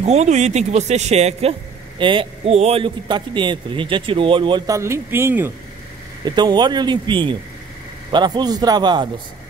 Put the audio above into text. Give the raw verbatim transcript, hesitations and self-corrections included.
Segundo item que você checa é o óleo que tá aqui dentro. A gente já tirou o óleo, o óleo tá limpinho. Então, óleo limpinho, parafusos travados.